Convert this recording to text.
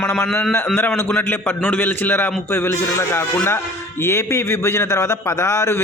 మనం అందరం అనుకున్నట్లే 13,000 చిల్లర, 30,000 చిల్లర కాకుండా ఏపీ విభజన తర్వాత 16.